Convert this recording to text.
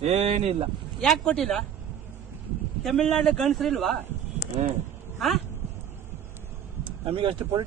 ಏನಿಲ್ಲ. ಯಾಕೆ ಕೊಟ್ಟಿಲ್ಲ? ತಮಿಳ್ನಾಡು ಗಂಡಸ್ರಿಲ್ವಾ? ಹಾ. ನಮಗೆ ಅಷ್ಟು.